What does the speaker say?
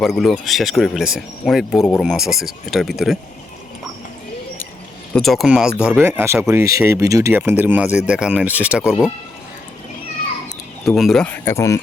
খাবারগুলো শেষ করে ফেলেছে। অনেক বড় বড় মাছ আছে এটার ভিতরে। তো যখন মাছ ধরবে আশা করি সেই ভিডিওটি আপনাদের মাঝে দেখানোর চেষ্টা করব। তো বন্ধুরা, এখন